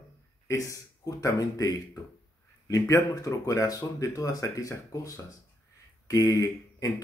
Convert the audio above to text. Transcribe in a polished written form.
es justamente esto, limpiar nuestro corazón de todas aquellas cosas que